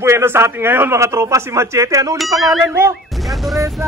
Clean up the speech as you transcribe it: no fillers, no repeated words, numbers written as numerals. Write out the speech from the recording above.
Bueno sa atin ngayon mga tropa, si Machete. Ano ulit pangalan mo? Ricardo Reyes.